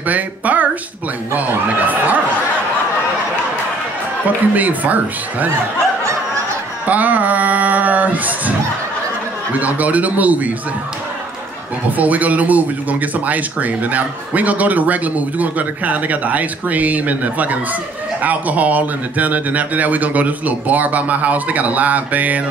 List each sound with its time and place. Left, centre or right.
0.0 s speech: right
4.6 s speech: right
6.9 s a sound: right
9.5 s speech: right
12.0 s speech: right